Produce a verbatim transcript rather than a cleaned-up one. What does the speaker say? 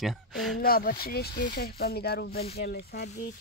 No, bo trzydzieści sześć pomidorów będziemy sadzić.